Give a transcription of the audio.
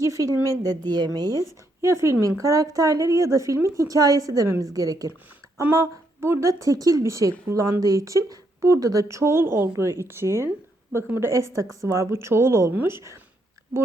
Filmi de diyemeyiz. Ya filmin karakterleri ya da filmin hikayesi dememiz gerekir. Ama burada tekil bir şey kullandığı için, burada da çoğul olduğu için, bakın burada S takısı var, bu çoğul olmuş.